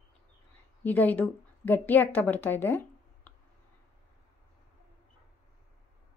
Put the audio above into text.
ಈಗ ಇದು ಗಟ್ಟಿ ಆಗ್ತಾ ಬರ್ತಾ ಇದೆ.